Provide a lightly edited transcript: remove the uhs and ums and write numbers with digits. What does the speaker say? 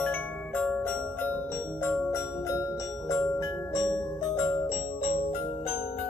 (no speech)